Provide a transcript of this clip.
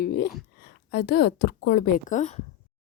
ಅದು ತುರ್ಕೊಳ್ಬೇಕು.